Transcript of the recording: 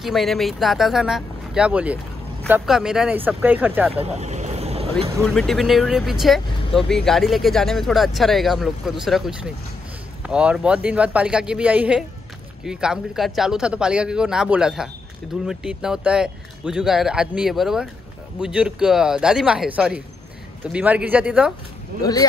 ही महीने में इतना आता था ना, क्या बोलिए, सबका, मेरा नहीं सबका ही खर्चा आता था। अभी धूल मिट्टी भी नहीं उड़ रही पीछे, तो अभी गाड़ी लेके जाने में थोड़ा अच्छा रहेगा हम लोग को, दूसरा कुछ नहीं। और बहुत दिन बाद पालिका की भी आई है, क्योंकि काम काज चालू था तो पालिका की को ना बोला था कि धूल मिट्टी इतना होता है, बुजुर्ग आदमी है बरोबर, बुजुर्ग दादी माँ है सॉरी, तो बीमार गिर जाती तो डोली।